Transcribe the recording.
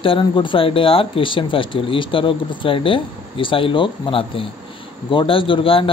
Easter and Good Friday are Christian festival. Easter और good Friday ईसाई लोग मनाते हैं। Goddess Durga and